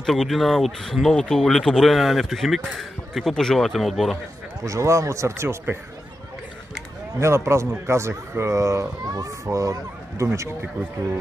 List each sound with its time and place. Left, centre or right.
0.0 s speech: centre
4.6 s speech: right
7.2 s speech: right